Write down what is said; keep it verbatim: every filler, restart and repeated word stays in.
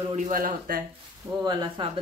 रोड़ी वाला होता है वो वाला साबुत।